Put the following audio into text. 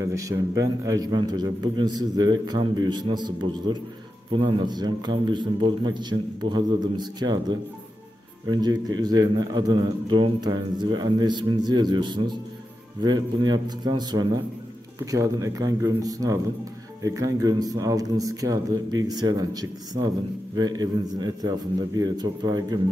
Kardeşlerim, ben Ercüment Hoca. Bugün sizlere kan büyüsü nasıl bozulur bunu anlatacağım. Kan büyüsünü bozmak için bu hazırladığımız kağıdı öncelikle üzerine adını, doğum tarihinizi ve anne isminizi yazıyorsunuz. Ve bunu yaptıktan sonra bu kağıdın ekran görüntüsünü alın. Ekran görüntüsünü aldığınız kağıdı bilgisayardan çıktısını alın ve evinizin etrafında bir yere toprağa gömün.